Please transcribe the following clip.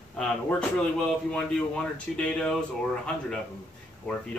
It works really well if you want to do 1 or 2 dadoes or 100 of them, or if you